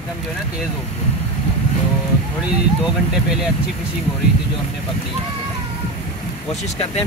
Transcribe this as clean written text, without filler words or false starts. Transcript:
एकदम जो है ना तेज़ हो गया। तो थोड़ी 2 घंटे पहले अच्छी फिशिंग हो रही थी जो हमने पकड़ी यहाँ पे। कोशिश करते हैं।